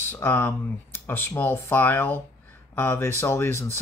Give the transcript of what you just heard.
A small file. They sell these in